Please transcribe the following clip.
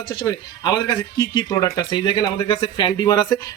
চেষ্টা করি আমাদের কাছে কি কি প্রোডাক্ট আছে। এই দেখেন আমাদের কাছে ফ্যান ডিমার আছে।